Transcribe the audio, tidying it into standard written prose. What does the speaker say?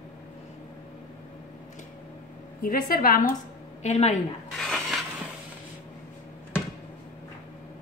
Y reservamos el marinado.